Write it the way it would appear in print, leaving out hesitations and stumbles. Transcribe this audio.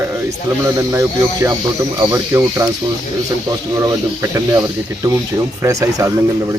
ഈ സ്ഥലമുള്ള നന്നായി ഉപയോഗം ചെയ്യാൻ പറ്റും. അവർക്കും ട്രാൻസ്പോർട്ടേഷൻ കോസ്റ്റ് കുറവ്, പെട്ടെന്ന് അവർക്ക് കിട്ടുകയും ചെയ്യും. ഫ്രഷ് ആയി സാധനങ്ങൾ അവിടെ.